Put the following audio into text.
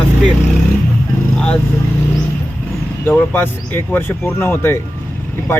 असतील. आज जवळपास एक वर्ष पूर्ण होत आहे की.